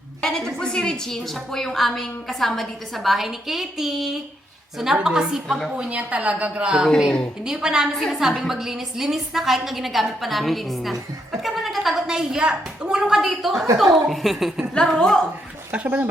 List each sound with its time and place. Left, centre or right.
0.2 s a woman's voice: centre
5.9 s a woman's voice: centre
14.8 s a woman's voice: centre
15.7 s a woman's voice: right